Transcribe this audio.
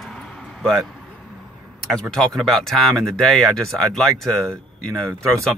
But as we're talking about time in the day, I'd like to, you know, throw something.